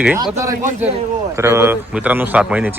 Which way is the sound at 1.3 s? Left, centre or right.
Centre.